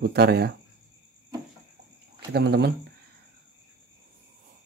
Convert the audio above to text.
Putar ya. Oke teman-teman.